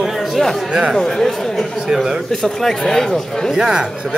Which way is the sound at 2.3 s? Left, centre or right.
Centre.